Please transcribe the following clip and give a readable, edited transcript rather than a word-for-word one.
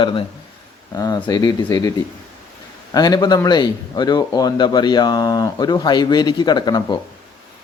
ആ സൈഡ് കിട്ടി, സൈഡ് കിട്ടി. അങ്ങനെ ഇപ്പോൾ നമ്മളേ ഒരു എന്താ പറയുക, ഒരു ഹൈവേയിലേക്ക് കിടക്കണം. ഇപ്പോൾ.